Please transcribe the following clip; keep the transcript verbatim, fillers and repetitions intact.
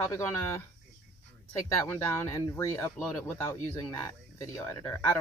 Probably gonna take that one down and re-upload it without using that video editor. I don't